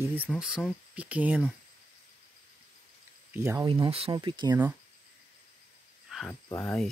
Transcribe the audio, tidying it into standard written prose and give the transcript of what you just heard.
Eles não são pequenos. Piau e não são pequenos, ó. Rapaz.